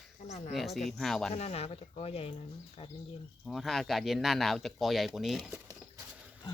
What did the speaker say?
ถ้าหน้าหนาว เนี่ย ก็จะ 45 วัน ถ้าหน้าหนาวก็จะกอใหญ่หน่อยอากาศมันเย็น อ๋อถ้าอากาศเย็นหน้าหนาวจะกอใหญ่กว่านี้